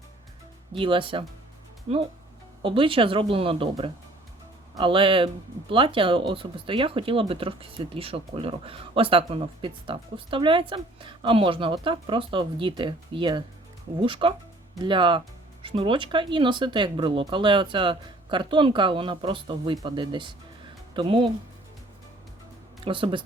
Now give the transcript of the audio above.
ділася. Ну, обличчя зроблено добре. Але плаття особисто я хотіла би трошки світлішого кольору. Ось так воно в підставку вставляється. А можна отак просто вдіти, є вушко для шнурочка і носити як брелок. Але оця картонка, вона просто випаде десь. Тому особисто.